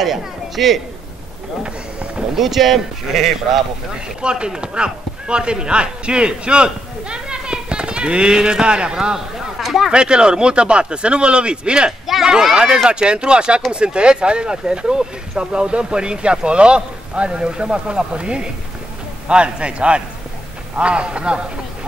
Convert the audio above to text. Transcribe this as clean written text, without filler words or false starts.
Daria. Și conducem. Și bravo, fetițe. Foarte bine, bravo. Foarte bine, hai. Și șut. Bine, Daria, bravo. Da. Fetelor, multă baftă, să nu vă loviți, bine? Da. Bun, haideți la centru, așa cum sunteți, haideți la centru și aplaudăm părinții acolo. Haide, ne uităm acolo la părinți. Haideți aici, haideți. Așa, bravo.